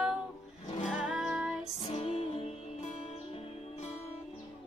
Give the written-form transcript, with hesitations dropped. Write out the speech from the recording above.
I see.